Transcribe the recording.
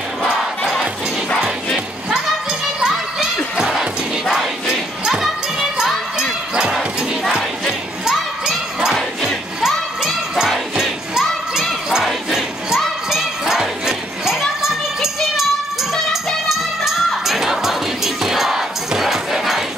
直ちに退陣。直ちに退陣。直ちに退陣。直ちに退陣。退陣。退陣。退陣。退陣。退陣。辺野古に基地は作らせないぞ。辺野古に基地は作らせない。